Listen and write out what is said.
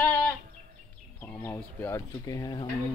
Farm house पे आ चुके हैं हम।